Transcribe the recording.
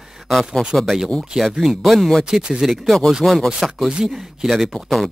Un François Bayrou qui a vu une bonne moitié de ses électeurs rejoindre Sarkozy, qu'il avait pourtant